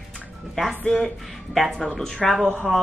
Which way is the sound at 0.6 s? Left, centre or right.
Centre.